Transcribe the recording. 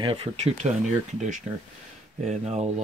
I have for 2-ton air conditioner, and I'll